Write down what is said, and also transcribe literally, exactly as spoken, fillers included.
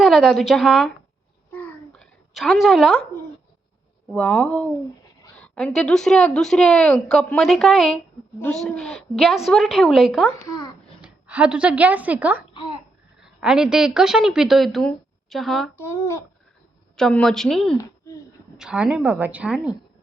झाला दादू चहा? छान झाला. वाव. आणि ते दुसऱ्या दुसऱ्या कपमध्ये काय आहे? दुस गॅसवर ठेवलंय का? हा तुझा गॅस आहे का? आणि ते कशाने पितोय तू चहा? चम्मचनी. छान आहे बाबा, छान आहे.